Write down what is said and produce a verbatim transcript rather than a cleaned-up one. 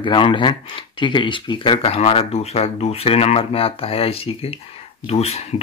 Ground है, ठीक है। स्पीकर का हमारा दूसरा दूसरे नंबर में आता है आईसी के, दूस,